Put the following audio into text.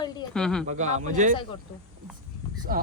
हम्म, हम्म. बघा म्हणजे करतो.